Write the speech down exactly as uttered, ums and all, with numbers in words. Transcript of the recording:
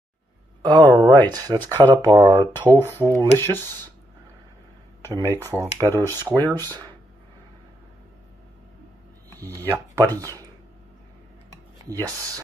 All right, let's cut up our Tofulicious to make for better squares. Yeah, buddy. Yes.